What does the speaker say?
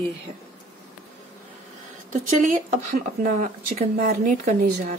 ये है। तो चलिए अब हम अपना चिकन मैरिनेट करने जा